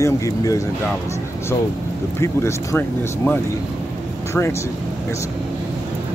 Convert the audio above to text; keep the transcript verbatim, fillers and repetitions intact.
Them get millions of dollars. So the people that's printing this money print it and.